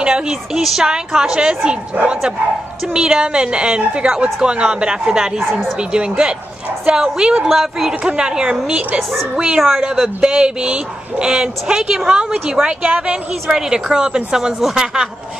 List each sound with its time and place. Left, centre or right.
0.0 s speech: centre
2.9 s speech: centre
5.4 s speech: centre
5.8 s speech: centre
9.6 s speech: centre